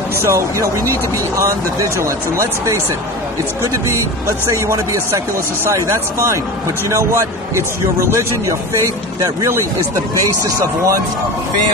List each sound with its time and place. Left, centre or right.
0.2 s speech: right
4.3 s speech: right